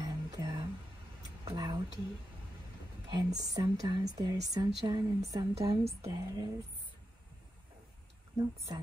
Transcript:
And cloudy. And sometimes there is sunshine and sometimes there is not sunshine.